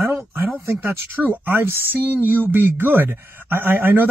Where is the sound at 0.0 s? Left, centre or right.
Right.